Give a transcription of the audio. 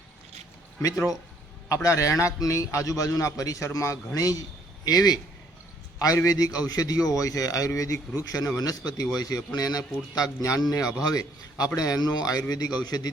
મિત્રો, આપણા રહેણાંકની આજુબાજુના પરિસરમાં ઘણી એવી આયુર્વેદિક ઔષધિઓ હોય છે, આયુર્વેદિક વૃક્ષ અને વનસ્પતિ હોય છે, પણ એના પૂરતા જ્ઞાનને અભાવે આપણે એનો આયુર્વેદિક ઔષધિ.